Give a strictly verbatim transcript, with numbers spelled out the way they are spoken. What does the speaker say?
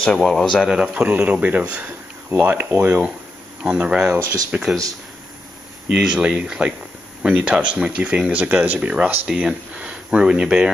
So while I was at it, I've put a little bit of light oil on the rails, just because usually, like, when you touch them with your fingers, it goes a bit rusty and ruin your bearings.